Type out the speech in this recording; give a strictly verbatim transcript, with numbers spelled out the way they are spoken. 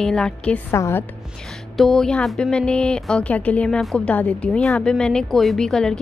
Nail art के साथ। तो यहाँ पे मैंने क्या के लिए मैं आपको बता देती हूँ। यहाँ पे मैंने कोई भी कलर की।